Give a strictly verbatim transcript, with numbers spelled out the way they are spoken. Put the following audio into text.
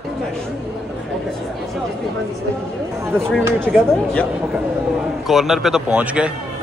The three of you together? Yeah. Okay. Corner पे तो पहुंच गए।